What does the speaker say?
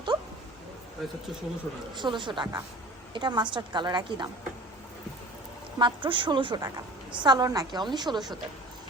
তো প্রাইস হচ্ছে 1600 টাকা। 1600 টাকা। এটা মাস্টার্ড কালার, একই দাম, মাত্র 1600 টাকা। সালোয়ার নাকি অনলি 1600-তে।